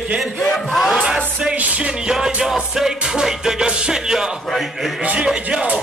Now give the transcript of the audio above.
When I say Shinya, y'all say Crate Digger. Shinya. Yeah, yo.